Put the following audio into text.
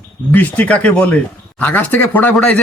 বৃষ্টি কাকে বলে? আকাশ থেকে ফোটায় ফোটায় যে।